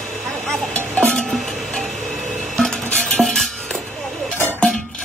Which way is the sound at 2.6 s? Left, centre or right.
Centre.